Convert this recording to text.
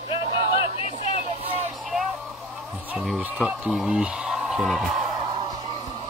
This one here is Top TV Canada.